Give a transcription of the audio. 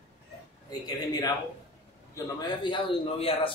Que de mira, yo no me había fijado y no había razón.